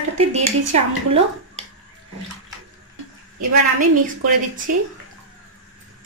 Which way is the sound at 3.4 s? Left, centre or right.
Right.